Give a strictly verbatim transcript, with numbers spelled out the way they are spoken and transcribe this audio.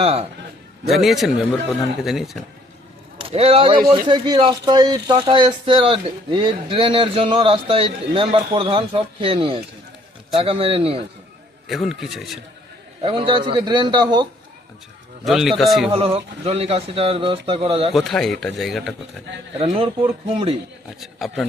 হ্যাঁ। জানিয়েছেন মেম্বার প্রধানকে জানিয়েছেন? এর আগে বলছে কি রাস্তায় টাকা এসছে, এই ড্রেনের জন্য রাস্তায় মেম্বার প্রধান সব খেয়ে নিয়েছে, টাকা মেরে নিয়েছে। এখন কি চাইছেন? এখন চাইছি কি ড্রেনটা হোক, আচ্ছা, জল নিকাশি রাস্তাটা ভালো হোক, জল নিকাশিটার ব্যবস্থা করা যাক। কোথায় এটা, জায়গাটা কোথায়? এটা নূরপুর খুমড়ি। আচ্ছা, আপনার।